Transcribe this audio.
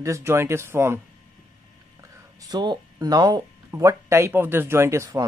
This joint is formed. So now what type of this joint is formed?